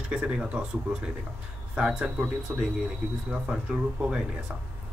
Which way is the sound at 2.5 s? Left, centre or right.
Centre.